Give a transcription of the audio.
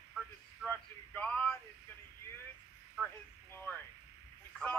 For destruction, God is going to use for his glory. We saw